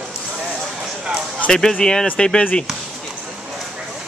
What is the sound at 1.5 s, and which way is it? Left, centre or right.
Speech, centre.